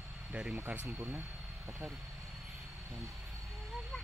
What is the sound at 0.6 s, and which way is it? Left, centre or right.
Speech, right.